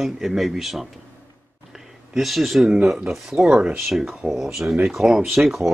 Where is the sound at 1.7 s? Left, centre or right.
Centre.